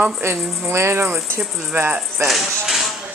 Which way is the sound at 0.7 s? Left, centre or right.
Right.